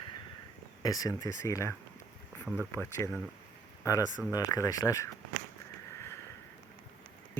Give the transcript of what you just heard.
Esintisiyle fındık bahçenin arasında arkadaşlar.